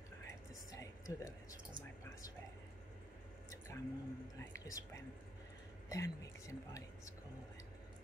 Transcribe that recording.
I have to save $2 for my bus fare to come home. Like, you spend 10 weeks in boarding school and